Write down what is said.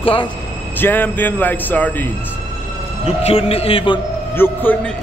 Cars jammed in like sardines. You couldn't even.